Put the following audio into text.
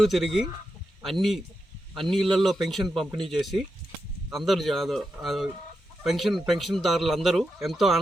తిరిగి అన్ని ఇళ్లలో పెన్షన్ పంపిణీ చేసి అందరు పెన్షన్దారులు అందరూ ఎంతో.